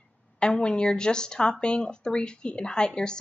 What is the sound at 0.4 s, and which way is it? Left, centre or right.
Speech, left.